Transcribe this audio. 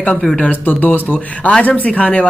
Computers. तो दोस्तों आज हम सिखाने वाले